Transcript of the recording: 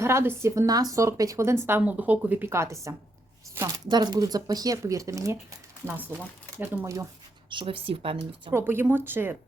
Градусів на 45 хвилин ставимо в духовку випікатися. Все, зараз будуть запахи, повірте мені на слово. Я думаю, що ви всі впевнені в цьому. Пробуємо, чи